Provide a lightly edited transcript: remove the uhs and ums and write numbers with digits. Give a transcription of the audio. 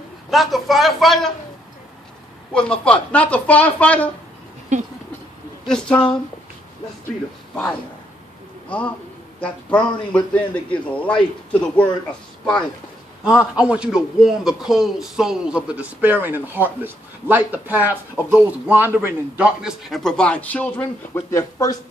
Not the firefighter. Where's my fire? Not the firefighter. This time, let's be the fire. Huh? That burning within that gives life to the word aspire. Huh? I want you to warm the cold souls of the despairing and heartless, light the paths of those wandering in darkness, and provide children with their first